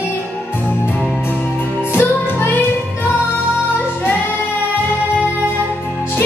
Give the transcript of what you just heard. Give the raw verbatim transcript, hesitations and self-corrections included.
Судьбы тоже.